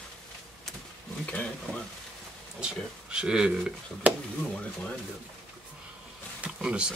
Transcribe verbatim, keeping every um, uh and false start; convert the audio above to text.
We can. Come on. Okay. Shit. So you, you the one that's gonna edit it. I'm just